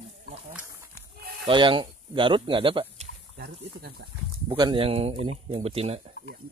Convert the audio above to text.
Kalau yang Garut nggak ada, Pak? Garut itu kan, Pak? Bukan yang ini, yang betina. Iya.